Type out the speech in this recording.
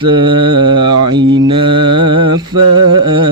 متاعنا.